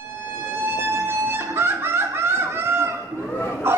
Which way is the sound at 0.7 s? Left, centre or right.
Right.